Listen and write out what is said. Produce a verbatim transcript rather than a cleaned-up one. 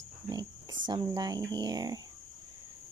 Make some line here.